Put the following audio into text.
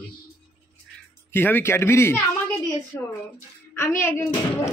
কি খাবি? ক্যাডবেরি? তুমি আমাকে দিয়েছো, আমি একজনকে দেবো।